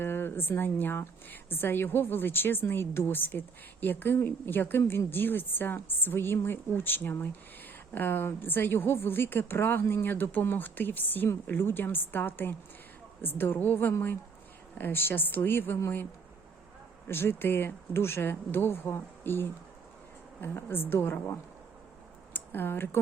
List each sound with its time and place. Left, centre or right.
0.0 s a woman's voice: left
17.1 s a woman's voice: left